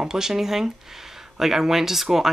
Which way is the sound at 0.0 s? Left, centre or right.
Centre.